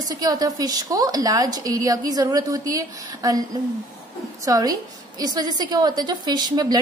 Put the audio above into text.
से क्या होता है, फिश को लार्ज एरिया की जरूरत होती है, सॉरी, इस वजह से क्या होता है, जो फिश में ब्लड।